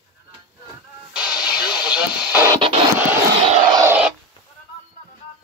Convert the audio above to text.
20%.